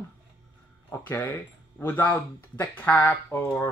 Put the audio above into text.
Okay, without the cap or